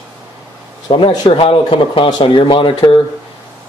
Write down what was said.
So I'm not sure how it'll come across on your monitor.